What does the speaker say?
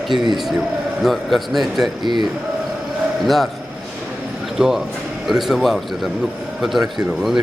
Активістів, но коснеться і нас, хто рисувався там, ну, фотографував. Вони.